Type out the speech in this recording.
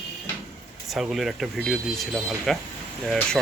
ছাগলের একটা ভিডিও দিয়েছিলাম হালকা।